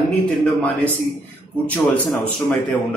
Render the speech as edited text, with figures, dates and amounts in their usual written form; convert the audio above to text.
అన్నీ తినడం మానేసి కూర్చోవలసిన అవసరం అయితే ఉండదు.